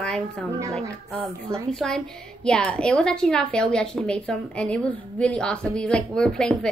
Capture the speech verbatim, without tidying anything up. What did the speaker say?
Some like, like um fluffy slime. Yeah, it was actually not fail. We actually made some, and it was really awesome. We like we were playing with it.